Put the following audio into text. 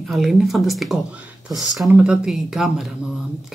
Αλλά είναι φανταστικό. Θα σας κάνω μετά την κάμερα να